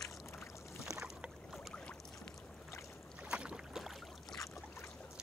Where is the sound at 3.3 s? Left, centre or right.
Centre.